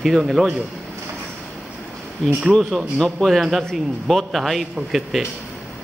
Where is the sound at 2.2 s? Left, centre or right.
Centre.